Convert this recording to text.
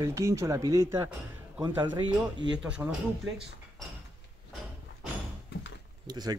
El quincho, la pileta, contra el río, y estos son los dúplex. Este es el